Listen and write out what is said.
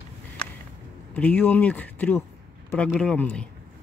Приемник трехпрограммный.